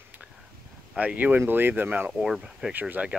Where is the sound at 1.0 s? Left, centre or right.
Right.